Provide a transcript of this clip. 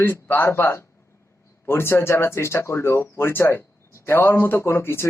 বারবার পরিচয় জানার চেষ্টা করলেও পরিচয় দেওয়ার মতো কোনো কিছু।